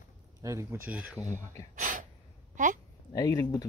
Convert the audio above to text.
Eigenlijk moet je ze schoonmaken. Hè? Eigenlijk moeten